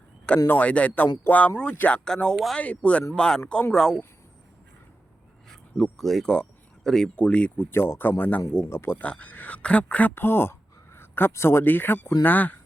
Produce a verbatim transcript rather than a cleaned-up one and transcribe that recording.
กันหน่อยได้ทำความรู้จักกันเอาไว้เพื่อนบ้านของเรา ลูกเขยก็รีบกุลีกุจอเข้ามานั่งวงกับพ่อตา ครับครับพ่อ ครับสวัสดีครับคุณนา